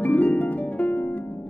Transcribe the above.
(no speech)